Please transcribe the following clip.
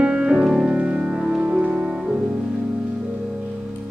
(no speech)